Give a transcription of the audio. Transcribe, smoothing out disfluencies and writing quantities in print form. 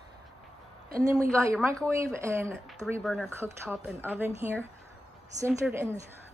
And then we got your microwave and 3-burner cooktop and oven here, centered in